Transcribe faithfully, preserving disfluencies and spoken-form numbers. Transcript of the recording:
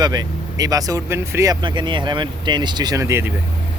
এই বাসে উঠবেন ফ্রি, আপনাকে নিয়ে হেরামের ট্রেন স্টেশনে দিয়ে দিবে।